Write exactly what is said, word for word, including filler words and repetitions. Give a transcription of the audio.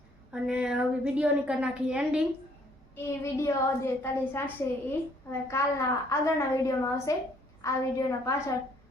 અને હવે વિડીયોની કરી નાખી એન્ડિંગ. એ વિડીયો જે તલી સાટશે એ હવે કાલના આગળના વિડીયોમાં આવશે, આ વિડીયોના પાછળ.